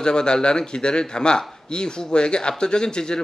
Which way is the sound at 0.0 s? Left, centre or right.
Left.